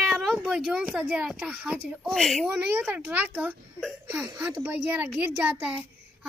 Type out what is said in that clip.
यार भाई, जोन सा जरा हाथ, ओ वो नहीं होता ट्रक, हाँ, तो भाई जरा गिर जाता है।